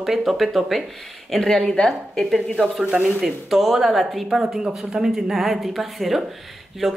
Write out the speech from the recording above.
Tope, tope, tope. En realidad he perdido absolutamente toda la tripa, no tengo absolutamente nada de tripa, cero. Lo